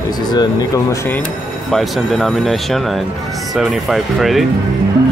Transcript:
This is a nickel machine, 5 cent denomination and 75 credit.